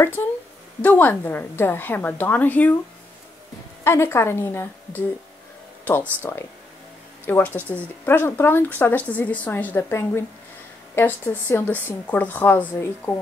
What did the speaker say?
Burton, The Wonder, da Emma Donoghue, Ana Karenina, de Tolstoy. Eu gosto destas edições, para além de gostar destas edições da Penguin, esta sendo assim cor-de-rosa e com